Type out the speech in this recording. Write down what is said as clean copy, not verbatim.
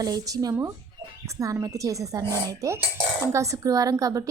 లేచి మేము స్నానం అయితే చేసేసాను నేనైతే. ఇంకా శుక్రవారం కాబట్టి.